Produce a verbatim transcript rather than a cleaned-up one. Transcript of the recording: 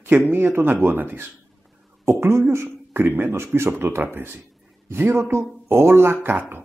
και μία τον αγκώνα της. Ο Κλούλιος κρυμμένος πίσω από το τραπέζι. Γύρω του όλα κάτω.